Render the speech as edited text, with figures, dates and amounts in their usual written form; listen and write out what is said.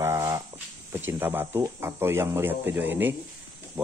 Pecinta batu atau yang melihat video ini.